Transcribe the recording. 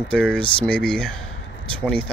There's maybe 20,000.